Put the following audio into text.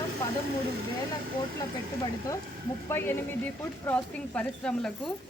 13,000 కోట్ల పెట్టుబడితో 38 food processing పరిశ్రమలకు.